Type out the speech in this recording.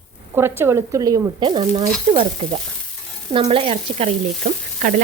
കുറച്ച് വെളുത്തുള്ളിയും ഇട്ട് നന്നായിട്ട് വറുക്കുക. നമ്മൾ ഇറച്ചിക്കറിയിലേക്കും കടല.